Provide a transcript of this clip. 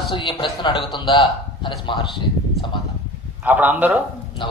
ఈ ప్రశ్న అడుగుతుందా అని మహర్షి సమాధానం. అప్పుడు అందరూ.